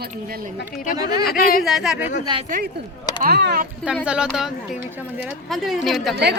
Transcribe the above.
तर आम्ही चाललो होतो देवीच्या मंदिरात नैवेद्य दाखवायला.